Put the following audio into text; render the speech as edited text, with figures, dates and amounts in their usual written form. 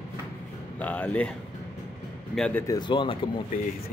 Dale. Minha DTzona que eu montei.